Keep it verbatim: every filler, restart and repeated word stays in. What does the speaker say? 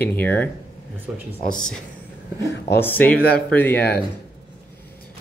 In here. That's what she said. I'll see. I'll save that for the end.